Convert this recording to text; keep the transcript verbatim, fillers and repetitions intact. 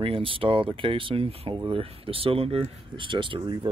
Reinstall the casing over the, the cylinder. It's just a reverse.